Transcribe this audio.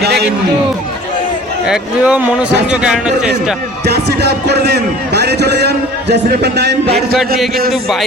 এটা কিন্তু একদম মনোসংযোগ এড়ানোর চেষ্টা। জার্সিটা অফ করে দিন, বাইরে চলে যান। Jersey number 9 red card দিয়ে কিন্তু।